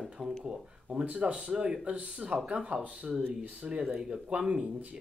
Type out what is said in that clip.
通过。我们知道12月24号刚好是以色列的一个光明节。